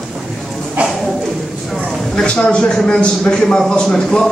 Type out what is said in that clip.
En ik zou zeggen, mensen, begin maar vast met klappen.